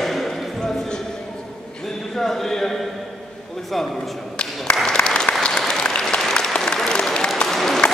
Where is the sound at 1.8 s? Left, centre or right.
Centre.